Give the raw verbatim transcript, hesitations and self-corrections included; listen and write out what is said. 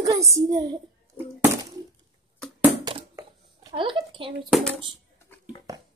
You guys see that? I look at the camera too much.